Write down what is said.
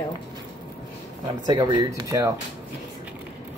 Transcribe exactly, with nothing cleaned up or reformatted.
I'm gonna take over your YouTube channel.